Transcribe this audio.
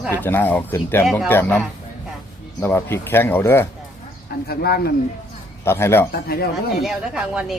พิจารณาเอาขึ้นแต้มลงแต้มน้ำ ค่ะ แล้วว่าพลิกแข้งเอาเด้อ อันข้างล่างนั่น ตัดให้แล้ว ตัดให้แล้วเด้อ ตัดให้แล้วเด้อค่ะงวดนี้